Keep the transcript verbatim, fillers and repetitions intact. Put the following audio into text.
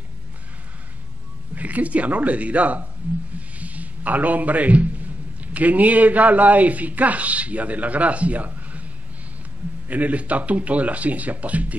El cristiano le dirá al hombre que niega la eficacia de la gracia en el estatuto de la ciencia positiva.